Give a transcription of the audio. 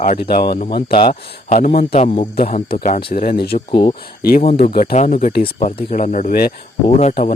ಆಡಿದ ಹನುಮಂತ ಮುಗ್ಧ ಅಂತೂ ಕಾಣಿಸಿದರೆ ನಿಜಕ್ಕೂ ಈ ಒಂದು ಘಟಾನುಘಟಿ ಸ್ಪರ್ಧಿಗಳ ನಡುವೆ ಹೋರಾಟವನ್ನು.